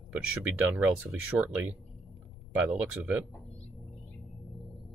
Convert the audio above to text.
But it should be done relatively shortly by the looks of it.